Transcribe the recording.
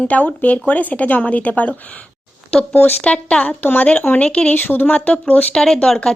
Out বের করে সেটা জমা দিতে পারো। তো পোস্টারটা তোমাদের অনেকেরই শুধুমাত্র পোস্টারের দরকার।